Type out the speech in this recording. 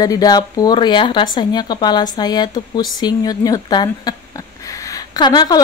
Di dapur ya, rasanya kepala saya tuh pusing nyut-nyutan. Karena kalau